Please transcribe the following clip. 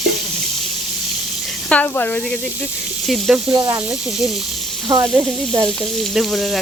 আর বড়মাসির কাছে একটু সিদ্ধ পোড়া রান্না শিখে নি, আমাদের এমনি দরকার সিদ্ধ পোড়া।